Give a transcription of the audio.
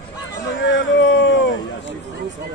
Vamos, Yelo!